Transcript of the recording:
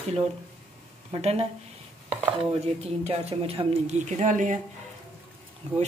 Kilo mutton है और ये 3-4 चम्मच हमने घी के डाले हैं। गोश्त।